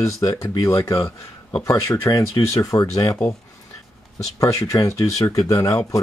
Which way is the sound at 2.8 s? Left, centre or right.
Left.